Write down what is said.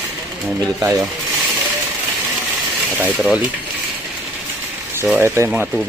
Mamili tayo. At tayo trolley. So, ito yung mga tubig.